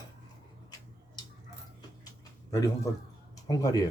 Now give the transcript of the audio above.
Very Hungary. Hungary예요.